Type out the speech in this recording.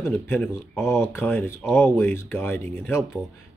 Of Pentacles, all kind, is always guiding and helpful.